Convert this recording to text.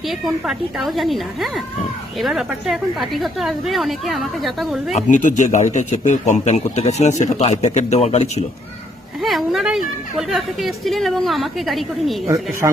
কে কোন পার্টি তাও জানি না। হ্যাঁ, এবার ব্যাপারটা এখন পার্টিগত আসবে, অনেকে আমাকে যাতা বলবে। আপনি তো যে গাড়িটা চেপে কমপ্লেন করতে গেছিলেন সেটা তো আইপ্যাকের দেওয়া গাড়ি ছিল। হ্যাঁ, ওনারাই কলকাতা থেকে এসেছিলেন এবং আমাকে গাড়ি করে নিয়ে গেছিলেন।